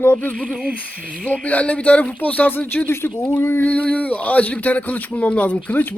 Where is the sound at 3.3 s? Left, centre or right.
Left.